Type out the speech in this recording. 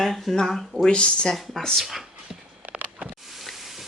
Na łyżce masła.